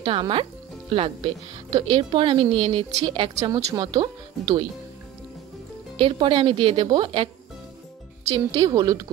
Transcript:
আমার লাগবে। তো এরপর আমি নিয়ে নিচ্ছি 1 চামচ মতো দই। এরপরে আমি দিয়ে দেব 1 চিমটি হলুদ।